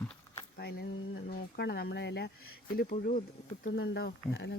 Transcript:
അപ്പം അതിന് നോക്കണം, നമ്മളെ ഇല ഇതിൽ പുഴു കുത്തുന്നുണ്ടോ.